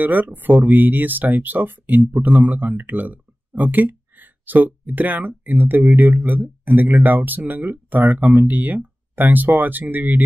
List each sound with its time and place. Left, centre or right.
0.0 s speech: right